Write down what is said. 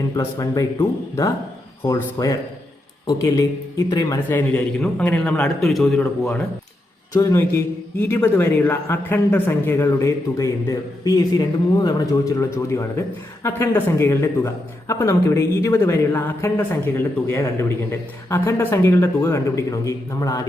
N plus 1 by 2 the whole square. Okay അല്ലേ? ഇത്രയും മനസ്സിലായെന്ന് വിചാരിക്കുന്നു. അങ്ങനെയാണ് നമ്മൾ അടുത്തൊരു ചോദ്യത്തിലൂടെ പോവാണ്. ചോദ്യം നോക്കി, 20 വരെയുള്ള അഖണ്ഡ സംഖ്യകളുടെ തുക എന്ത്? PSC 2-3 തവണ ചോദിച്ചിട്ടുള്ള ചോദ്യമാണിത്. അഖണ്ഡ സംഖ്യകളുടെ തുക. അപ്പം നമുക്കിവിടെ 20 വരെയുള്ള അഖണ്ഡ സംഖ്യകളുടെ തുകയാണ് കണ്ടുപിടിക്കേണ്ടത്. അഖണ്ഡ സംഖ്യകളുടെ തുക കണ്ടുപിടിക്കണമെങ്കിൽ നമ്മൾ ആദ്യം